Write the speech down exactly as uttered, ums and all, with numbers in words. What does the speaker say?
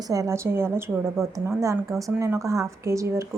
ఎలా చేయాలో చూడబోతున్నాం. దానికోసం నేను ఒక హాఫ్ కేజీ వరకు.